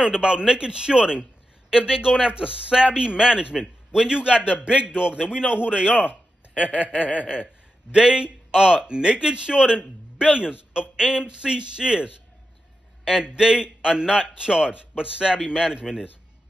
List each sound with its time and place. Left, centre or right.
0.0 s a man's voice: right
6.5 s speech: left
7.9 s a man's voice: right